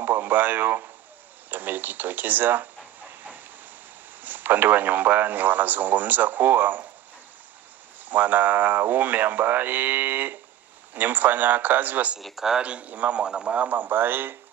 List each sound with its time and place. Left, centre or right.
0.0 s a man's voice: right
4.2 s a man's voice: right
8.0 s a man's voice: right
12.2 s speech: centre
12.6 s a man's voice: right
13.2 s a man's voice: centre
13.7 s speech: right